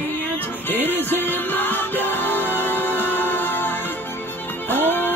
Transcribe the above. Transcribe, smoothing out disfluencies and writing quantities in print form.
It is in my blood. Oh.